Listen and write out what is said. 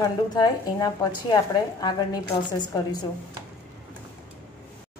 ઠંડુ થાય એના પછી આપણે આગળની પ્રોસેસ કરીશું.